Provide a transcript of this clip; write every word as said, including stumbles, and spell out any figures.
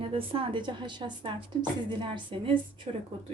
Ya da sadece haşhaş serptim. Siz dilerseniz çörek otu.